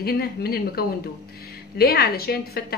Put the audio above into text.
هنا من المكون دول. ليه؟ علشان تفتح.